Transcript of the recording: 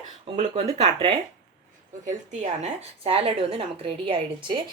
உங்களுக்கு வந்து காட்டுறேன். ஹெல்த்தியான சாலடு வந்து நமக்கு ரெடி ஆயிடுச்சு.